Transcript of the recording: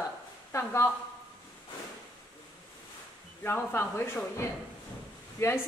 蛋糕，然后返回首页，原先。